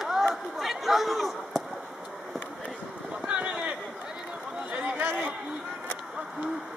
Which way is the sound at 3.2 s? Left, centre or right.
Centre.